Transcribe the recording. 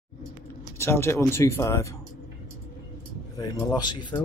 Italjet 125 with a Malossi fill.